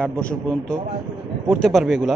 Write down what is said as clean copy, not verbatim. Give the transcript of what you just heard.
8 বছর পর্যন্ত পড়তে পারবে এগুলা।